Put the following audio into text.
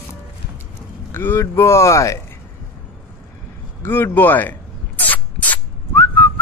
Good boy. Good boy.